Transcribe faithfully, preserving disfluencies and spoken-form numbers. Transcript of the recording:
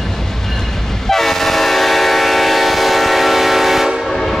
(no speech)